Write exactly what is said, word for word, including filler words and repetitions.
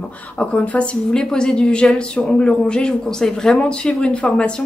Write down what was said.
Encore une fois, si vous voulez poser du gel sur ongles rongés, je vous conseille vraiment de suivre une formation.